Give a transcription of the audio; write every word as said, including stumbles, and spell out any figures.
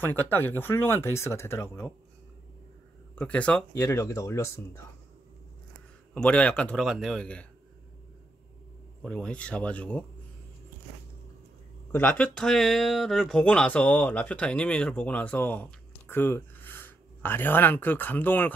보니까 딱 이렇게 훌륭한 베이스가 되더라고요. 그렇게 해서 얘를 여기다 올렸습니다. 머리가 약간 돌아갔네요, 이게. 머리 원위치 잡아주고. 그 라퓨타를 보고 나서, 라퓨타 애니메이션을 보고 나서 그 아련한 그 감동을.